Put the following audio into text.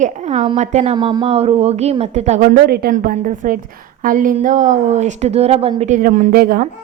ಮತ್ತು ನಮ್ಮಮ್ಮ ಅವರು ಹೋಗಿ ಮತ್ತೆ ತಗೊಂಡು ರಿಟರ್ನ್ ಬಂದರು ಫ್ರೆಂಡ್ಸ್. ಅಲ್ಲಿಂದ ಎಷ್ಟು ದೂರ ಬಂದುಬಿಟ್ಟಿದ್ರು ಮುಂದೆಗ.